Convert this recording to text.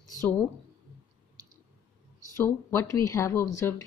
So what we have observed